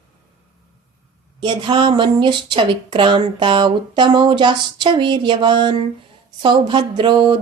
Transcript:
ಯಥಾಮನ್ಯುಶ್ಚ ವಿಕ್ರಾಂತ ಉತ್ತಮೌಜಾಶ್ಚ ವೀರ್ಯವಾನ್ ಸೌಭದ್ರೋ.